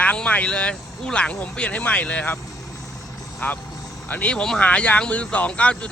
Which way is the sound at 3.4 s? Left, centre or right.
Left.